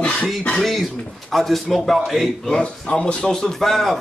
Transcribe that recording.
G, please me. I just smoked about 8 blunts. I'm a soul survivor.